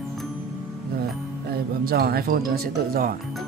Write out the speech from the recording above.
Rồi, đây, bấm dò iPhone nó sẽ tự dò.